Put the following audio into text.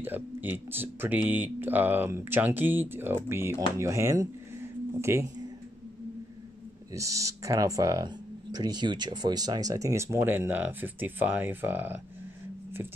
It's pretty chunky. It'll be on your hand. Okay, it's kind of pretty huge for its size. I think it's more than 55.